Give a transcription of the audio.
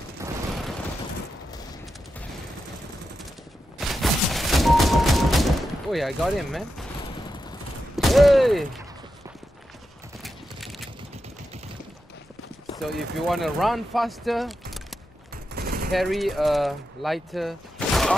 Oh yeah, I got him, man. Hey! So if you want to run faster, carry a lighter.